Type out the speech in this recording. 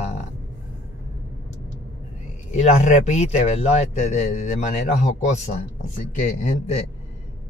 Y la repite, ¿verdad? De manera jocosa. Así que, gente,